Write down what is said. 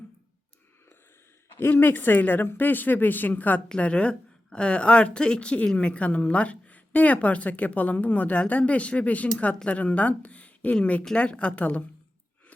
İlmek sayılarım 5 ve 5'in katları artı 2 ilmek hanımlar. Ne yaparsak yapalım bu modelden 5 ve 5'in katlarından ilmekler atalım.